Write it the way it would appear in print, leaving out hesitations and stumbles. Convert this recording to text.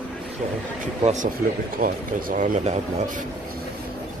So keep myself a little bit quiet because I'm a loudmouth.